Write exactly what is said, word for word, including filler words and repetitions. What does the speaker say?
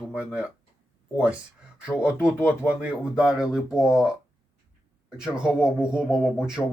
У мене ось, що отут от вони вдарили по черговому гумовому човну.